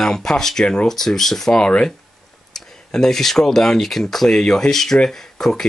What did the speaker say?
Down past General to Safari, and then if you scroll down you can clear your history, cookies.